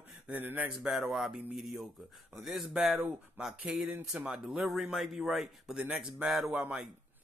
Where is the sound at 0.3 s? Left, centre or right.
Right.